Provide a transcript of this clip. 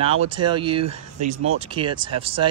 I would tell you these mulch kits have saved.